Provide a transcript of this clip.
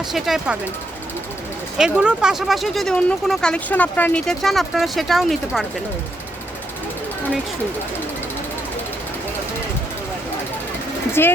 সেটাই পাবেন। এগুলোর পাশাপাশি যদি অন্য কোনো কালেকশন আপনারা নিতে চান, আপনারা সেটাও নিতে পারবেন। অনেক সুন্দর। যে।